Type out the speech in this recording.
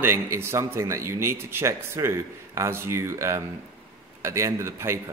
Is something that you need to check through as you at the end of the paper.